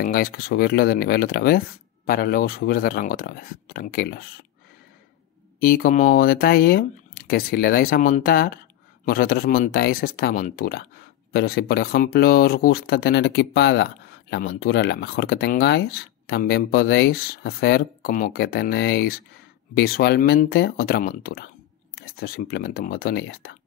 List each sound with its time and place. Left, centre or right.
0.0 s speech: left
5.6 s speech: left